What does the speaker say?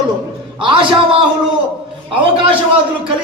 ఆశావాహులు, అవకాశవాదులు కలిసి.